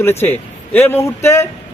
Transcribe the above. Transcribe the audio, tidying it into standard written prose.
চলেছে। এ মুহূর্তে।